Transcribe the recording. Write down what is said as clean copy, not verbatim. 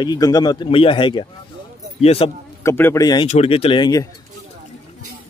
कि गंगा मैया है क्या। ये सब कपड़े वपड़े यहीं छोड़ के चले जाएंगे।